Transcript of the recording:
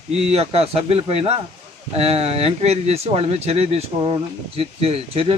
ఈ యొక్క సభ్యులపైన ఎంక్వైరీ చేసి వాళ్ళ మీద చర్యలు.